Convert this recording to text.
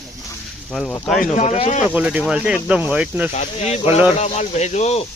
માલમાં કાંઈ ન ઘટે, સુપર ક્વોલિટી માલ છે, એકદમ વ્હાઇટનેસ કલર. માલ ભેજો.